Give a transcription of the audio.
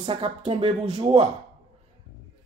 Sa k ap tonbe pou jou a.